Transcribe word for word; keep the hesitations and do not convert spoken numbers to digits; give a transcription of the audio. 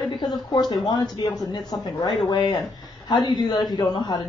Because of course they wanted to be able to knit something right away, and how do you do that if you don't know how to